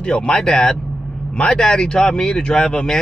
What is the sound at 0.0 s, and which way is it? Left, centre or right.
Speech, centre.